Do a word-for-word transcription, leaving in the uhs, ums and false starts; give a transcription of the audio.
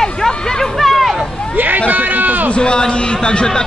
Dobře, Dubej! Perfektní povzbuzování, takže tak.